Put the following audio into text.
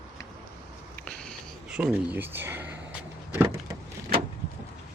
Що в ній є?